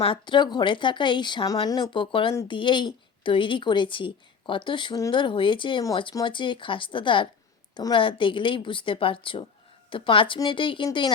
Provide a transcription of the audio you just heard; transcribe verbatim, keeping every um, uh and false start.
মাত্র ঘরে থাকা এই সামান্য উপকরণ দিয়েই তৈরি করেছি। কত সুন্দর হয়েছে, মচমচে খাস্তাদার, তোমরা দেখলেই বুঝতে পারছো। তো পাঁচ মিনিটেই কিন্তু এই।